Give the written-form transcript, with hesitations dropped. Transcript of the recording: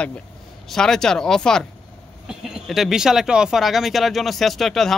লাগবে। 4.5 অফার, এটা বিশাল একটা অফার, আগামীকালের জন্য শ্রেষ্ঠ একটা।